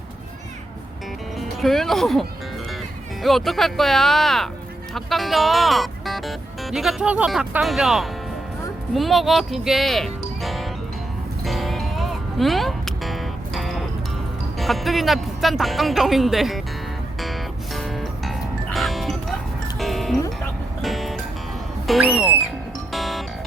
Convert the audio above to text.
조윤호, 이거 어떡할 거야? 닭강정. 네가 쳐서 닭강정. 못 먹어, 두 개. 응? 가뜩이나 비싼 닭강정인데. 응? 조윤호.